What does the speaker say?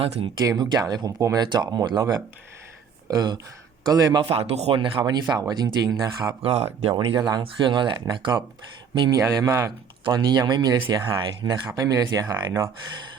ถึงเกมทุกอย่างเลยผมกลัวมันจะเจาะหมดแล้วแบบ เออ ก็เลยมาฝากทุกคนนะครับวันนี้ฝากไว้จริง ๆ นะครับ ก็เดี๋ยววันนี้จะล้างเครื่องแล้วแหละนะก็ไม่มีอะไรมาก ตอนนี้ยังไม่มีอะไรเสียหายนะครับ ไม่มีอะไรเสียหายเนาะ